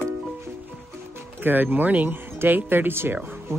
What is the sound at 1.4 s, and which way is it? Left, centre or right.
Speech, right.